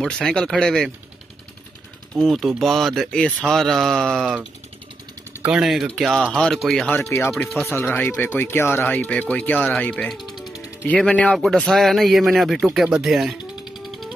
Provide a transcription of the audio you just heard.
Motorcycle खड़े वे। ऊँ तो बाद ये सारा कणक क्या हर कोई अपनी फसल रहाई पे, कोई क्या रहाई पे, कोई क्या रहाई पे। ये मैंने आपको दसाया है ना, ये मैंने अभी टुके बधे हैं।